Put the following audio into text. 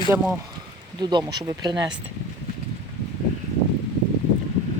Йдемо додому, щоб принести.